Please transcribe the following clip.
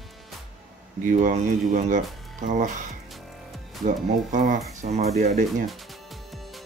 Giwangnya juga nggak mau kalah sama adik-adiknya.